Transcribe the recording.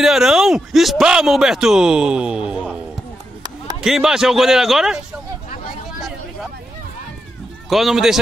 Arão, espalma, Humberto. Quem bate é o goleiro agora? Qual o nome desse?